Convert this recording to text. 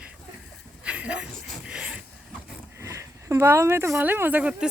বাবা মেয়ে তো ভালোই মজা করতেছে।